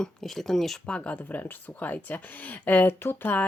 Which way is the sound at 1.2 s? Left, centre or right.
Left.